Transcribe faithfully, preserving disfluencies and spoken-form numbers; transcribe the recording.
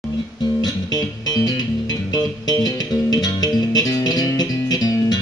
(no speech)